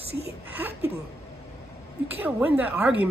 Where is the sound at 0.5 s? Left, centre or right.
Centre.